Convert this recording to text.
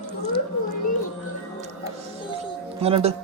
എങ്ങനെയുണ്ട്?